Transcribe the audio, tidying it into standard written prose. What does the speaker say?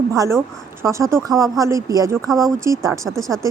ভালো। শশা তো খাওয়া ভালোই, পেঁয়াজও খাওয়া উচিত, তার সাথে সাথে।